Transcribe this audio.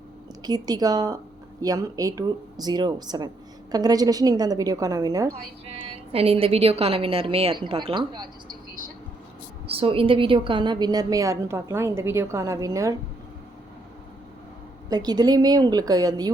Keerthika M8207. Congratulation, நீங்கள் தான் அந்த வீடியோக்கான வின்னர். அண்ட் இந்த வீடியோக்கான வின்னருமே யாருன்னு பார்க்கலாம். ஸோ இந்த வீடியோக்கான வின்னருமே யாருன்னு பார்க்கலாம். இந்த வீடியோக்கான வின்னர், லைக் இதுலேயுமே உங்களுக்கு அந்த